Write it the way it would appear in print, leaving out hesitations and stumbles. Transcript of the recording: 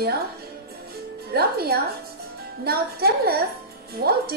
Ramya, now tell us, what do